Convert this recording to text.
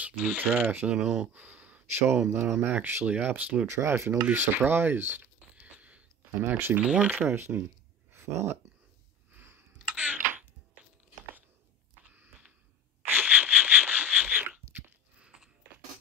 Absolute trash, and I'll show him that I'm actually absolute trash, and he'll be surprised. I'm actually more trash than he thought.